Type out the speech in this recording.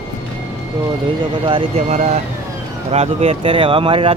તો જોઈ શકો છો, આ રીતે અમારા રાજુભાઈ અત્યારે હવા મારી.